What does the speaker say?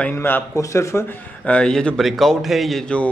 में आपको सिर्फ ये जो ब्रेकआउट है, ये जो